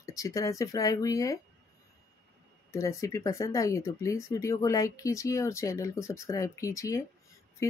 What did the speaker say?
अच्छी तरह से फ्राई हुई है। तो रेसिपी पसंद आई है तो प्लीज़ वीडियो को लाइक कीजिए और चैनल को सब्सक्राइब कीजिए। फिर।